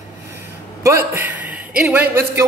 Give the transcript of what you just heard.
But anyway, let's go